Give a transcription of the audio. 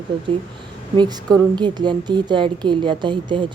तर ती मिक्स करून घेतली आणि ती इथे ॲड केली. आता इथे ह्याच्या.